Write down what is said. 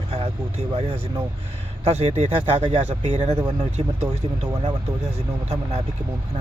yakkhā āgū devā yasassino. Dasete dasadhā kāyā sabbe nānattavaṇṇino, iddhimanto jutimanto vaṇṇavanto yasassino, modamānā abhikkāmuṃ bhikkhūnaṃ